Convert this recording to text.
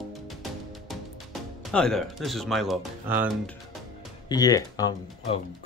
Hi there, this is Mylock, and yeah, I've